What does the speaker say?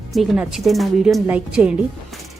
మీకు నచ్చితే నా వీడియోని లైక్ చేయండి.